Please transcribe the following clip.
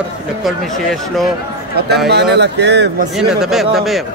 לכל מי שיש לו נותן מענה לכאב, הנה, דבר, דבר.